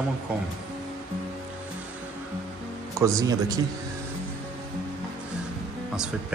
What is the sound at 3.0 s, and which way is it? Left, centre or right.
Speech, centre.